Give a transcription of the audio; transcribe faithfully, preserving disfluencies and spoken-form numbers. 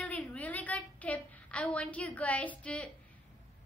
Really, really good tip I want you guys to.